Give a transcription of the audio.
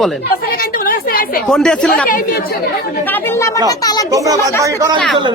বলেন। ফোন দিয়েছিলেন আপনি? কাবিল নামাটা তালাক। তোমরা বাদ বাকি করো, আমি চলে।